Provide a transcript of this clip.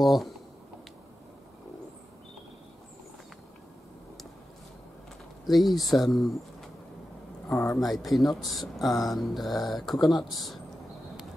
These are my peanuts and coconuts.